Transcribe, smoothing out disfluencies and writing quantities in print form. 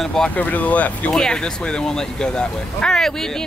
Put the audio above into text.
A block over to the left. You want to go this way, they won't let you go that way. All right, we